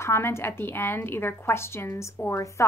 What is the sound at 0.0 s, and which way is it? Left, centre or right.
A woman's voice, left.